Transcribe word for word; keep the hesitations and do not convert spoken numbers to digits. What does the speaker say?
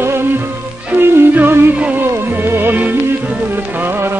진정고 못 믿을 사람.